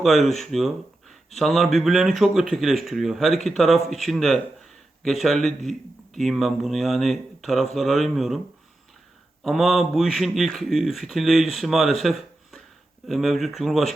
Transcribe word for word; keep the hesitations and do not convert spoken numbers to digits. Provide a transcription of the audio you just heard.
Ayrıştırıyor. İnsanlar birbirlerini çok ötekileştiriyor. Her iki taraf için de geçerli diyeyim ben bunu. Yani taraflar ayırmıyorum. Ama bu işin ilk fitilleyicisi maalesef mevcut Cumhurbaşkanı.